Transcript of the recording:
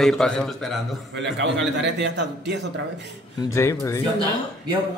Sí, pasó. Esperando. Pues le acabo de calentar este y ya está tieso otra vez. Sí, pues sí. Viejo, ¿cómo?